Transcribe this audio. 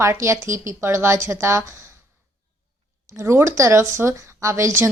પાટિયાથી પીપળવા જતા રોડ તરફ આવેલ.